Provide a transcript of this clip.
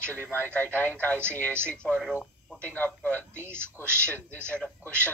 Actually, Mike, I thank ICASI for putting up these questions, this set of questions.